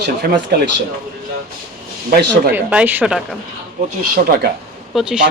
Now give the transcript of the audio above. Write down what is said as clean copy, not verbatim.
Famous collection, 2200 টাকা। 2200 টাকা। 2500 টাকা। 2500।